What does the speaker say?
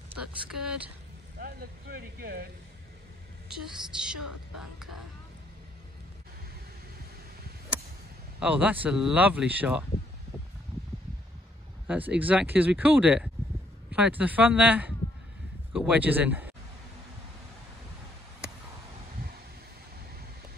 Looks good. That looks pretty good. Just short of the bunker. Oh, that's a lovely shot. That's exactly as we called it. Play it to the front there. Got wedges in.